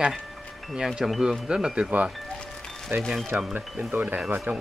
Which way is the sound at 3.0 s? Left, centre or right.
Centre.